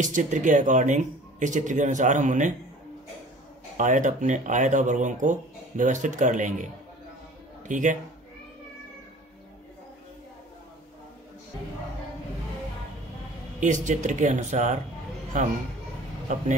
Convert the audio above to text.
इस चित्र के अकॉर्डिंग, इस चित्र के अनुसार हम उन्हें अपने आयत और वर्गों को व्यवस्थित कर लेंगे। ठीक है, इस चित्र के अनुसार हम अपने।